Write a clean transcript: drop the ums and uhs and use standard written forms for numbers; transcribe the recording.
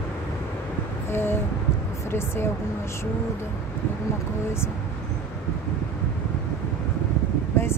Oferecer alguma ajuda, alguma coisa. Mas